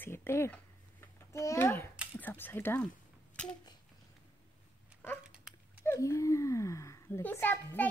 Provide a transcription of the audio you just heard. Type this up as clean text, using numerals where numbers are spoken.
See it there? There. It's upside down. Look. Yeah. Looks It's upside.